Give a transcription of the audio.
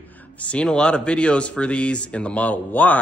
I've seen a lot of videos for these in the Model Y.